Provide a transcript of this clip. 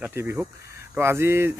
কাতি বিহুক। তো আজি।